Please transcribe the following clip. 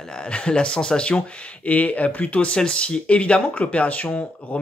La sensation est plutôt celle-ci. Évidemment que l'opération